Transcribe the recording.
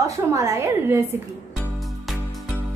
রসমালাইয়ের recipe.